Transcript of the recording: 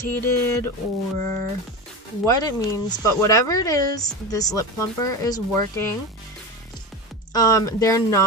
Or what it means, but whatever it is, this lip plumper is working. They're not.